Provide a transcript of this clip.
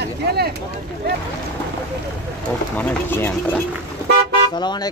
Xo'p, mana Gentra. Assalomu.